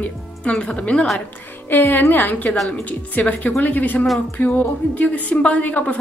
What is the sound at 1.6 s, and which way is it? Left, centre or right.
A woman's voice, left.